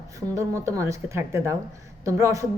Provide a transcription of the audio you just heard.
সুন্দর মতো মানুষকে থাকতে দাও। তোমরা অসৎ।